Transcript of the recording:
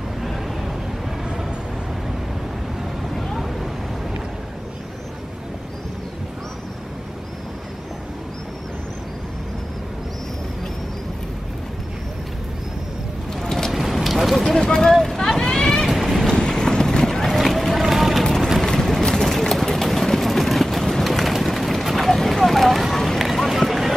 Attention les pavés!